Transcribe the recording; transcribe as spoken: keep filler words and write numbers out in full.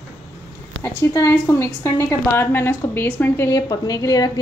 अच्छी तरह इसको मिक्स करने के बाद मैंने इसको बीस मिनट के लिए पकने के लिए रख दिया।